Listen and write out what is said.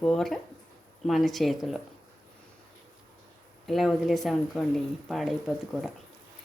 కూర మన చేతిలో. ఇలా వదిలేసామనుకోండి పాడైపోద్ది కూడా.